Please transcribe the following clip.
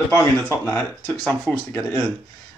The bung in the top now, it took some force to get it in.